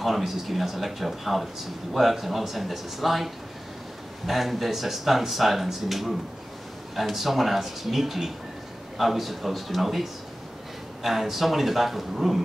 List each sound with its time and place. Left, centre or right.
0.0 s speech: centre
4.3 s speech: centre